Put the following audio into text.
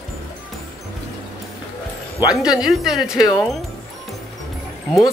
완전 1대1 체형.